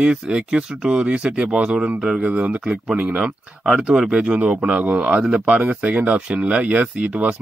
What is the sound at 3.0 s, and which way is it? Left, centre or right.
Speech, right.